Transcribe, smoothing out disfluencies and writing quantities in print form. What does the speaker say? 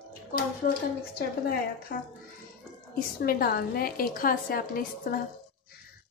Cornflour का mixture बनाया था, इसमें डालना है। एक हाथ से आपने इस तरह।